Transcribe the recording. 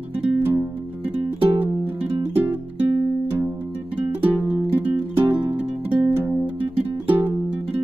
(no speech)